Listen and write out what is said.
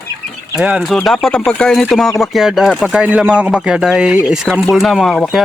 Ayan, so dapat ang pagkain nito mga kabakyard, pagkain nila mga kabakyard ay scramble na mga kabakyard.